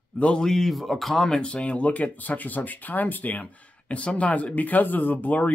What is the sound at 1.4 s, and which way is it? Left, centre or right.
Speech, left.